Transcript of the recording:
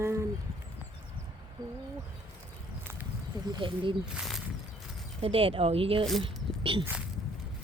าน โอ้ เต็มแผ่นดิน ถ้าแดดออกเยอะๆนะ